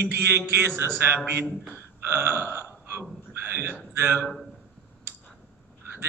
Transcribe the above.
EDTA cases have been the